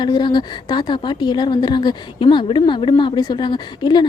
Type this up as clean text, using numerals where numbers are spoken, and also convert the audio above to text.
அழுகுறாங்க. தாத்தா பாட்டி எல்லாரும் வந்துடுறாங்க. ஏம்மா விடுமா விடுமா அப்படின்னு சொல்கிறாங்க. இல்லை.